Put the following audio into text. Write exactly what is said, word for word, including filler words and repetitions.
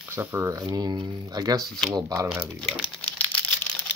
Except for, I mean, I guess it's a little bottom heavy, but.